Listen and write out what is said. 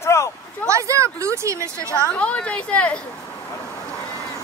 Why is there a blue team, Mr. Chung? Oh, Jason.